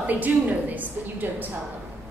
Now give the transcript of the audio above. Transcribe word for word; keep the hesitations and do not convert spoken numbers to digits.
They do know this, but you don't tell them.